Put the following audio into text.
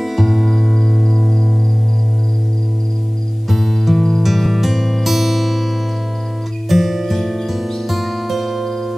(no speech)